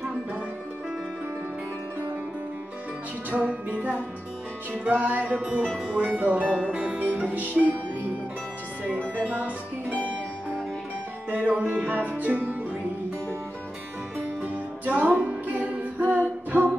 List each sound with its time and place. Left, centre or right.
3.3 s music: right
5.4 s speech: right
6.5 s speech: centre
7.2 s music: right
9.0 s music: left
11.2 s music: right
14.1 s music: right